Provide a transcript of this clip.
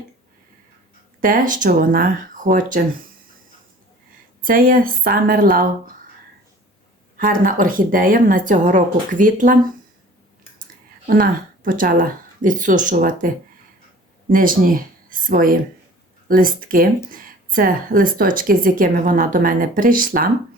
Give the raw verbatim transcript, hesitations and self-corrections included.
Те, що вона хоче. Це є Summer Love. Гарна орхідея, вона цього року квітла. Вона почала відсушувати нижні свої листки. Це листочки, з якими вона до мене прийшла.